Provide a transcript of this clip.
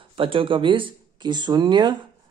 5 का 20 कि 0।